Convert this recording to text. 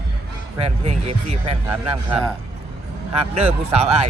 แฟนเพลง FC แฟนคลับน้ำครับ หักเด้อผู้สาวอ้าย